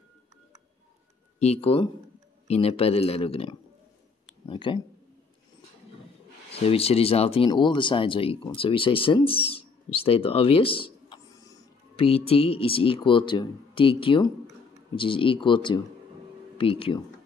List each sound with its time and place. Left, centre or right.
1.4 s speech: left
6.5 s speech: left